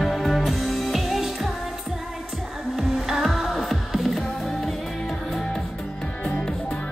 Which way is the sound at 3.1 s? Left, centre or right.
Centre.